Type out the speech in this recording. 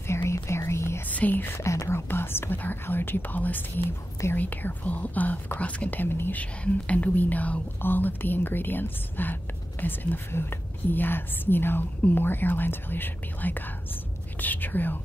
Very, very safe and robust with our allergy policy. We're very careful of cross-contamination, and we know all of the ingredients that is in the food. Yes, you know, more airlines really should be like us. It's true.